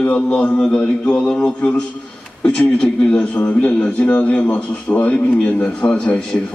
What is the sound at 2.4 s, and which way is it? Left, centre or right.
A man's voice, left.